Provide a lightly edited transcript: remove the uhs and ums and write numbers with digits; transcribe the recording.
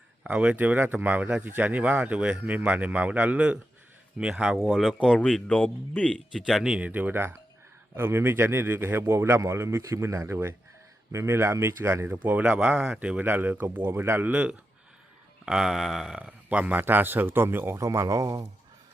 အဝဲတဲဝဲဒၣ်တမၤဝဲဒၣ်ကကန့ၣ်ဘၣ် တဲဝဲ မ့ၢ်မၤန့ၣ်မၤဝဲဒၣ်လၢ မ့ၢ်ဟးဂီၤလၢကီၢ်ရ့ၣ်ဒီဘ့ၣ်ကကန့ၣ်န့ၣ် တဲဝဲဒၣ် မ့မ့ၢ်ကန့ၣ်ဒီး ကဟဲဘှီဝဲဒၣ်မးလၢမုၢ်ခံမုၢ်နၤတဲဝဲ, မ့မ့ၢ်လၢအမ့ၢ်စှၤန့ၣ် တဘှီဝဲဒၣ်ဘၣ် တဲဝဲဒၣ်လၢကဘှီဝဲဒၣ်လၢ ပှၤမၤတၢ်ဆၢကတီၢ်မ့ၢ်အိးထီၣ်မးလီၤ.